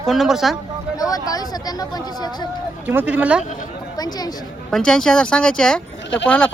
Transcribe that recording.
Phone number सांग. 9022972561. किंमत किती म्हणला? 85. 85,000 सांगायचे आहे. तर कोणाला?